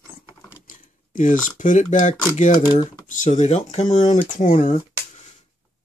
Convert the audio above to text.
is put it back together so they don't come around the corner.